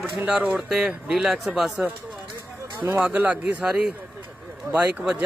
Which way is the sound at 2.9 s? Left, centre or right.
Right.